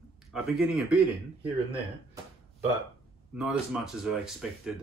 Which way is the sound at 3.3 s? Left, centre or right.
Centre.